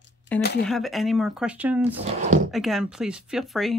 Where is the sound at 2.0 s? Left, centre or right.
Right.